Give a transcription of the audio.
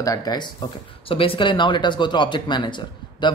That, guys. Okay, so basically now let us go through ObjectManager. The